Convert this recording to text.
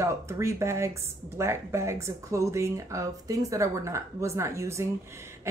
About 3 bags, black bags of clothing, of things that I was not using.